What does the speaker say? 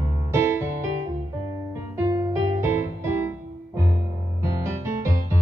(no speech)